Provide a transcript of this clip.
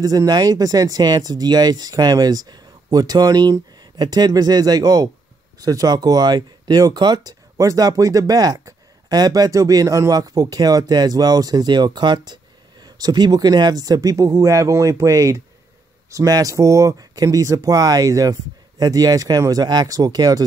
There's a 90% chance of the Ice Climbers returning. That 10% is like, oh, said Sakurai, they are cut? Let's not bring them back. And I bet there'll be an unlockable character as well since they are cut. So people who have only played Smash 4 can be surprised if that the Ice Climbers are actual characters.